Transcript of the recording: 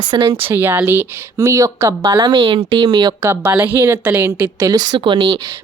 ఆసనం చేయాలి, మీ యొక్క బలం ఏంటి, మీ యొక్క బలహీనతలు ఏంటి తెలుసుకొని.